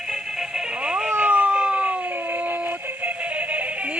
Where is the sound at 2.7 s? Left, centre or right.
Right.